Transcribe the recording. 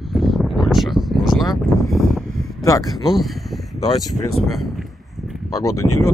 Больше нужна. Так, ну, давайте, в принципе, погода не лед.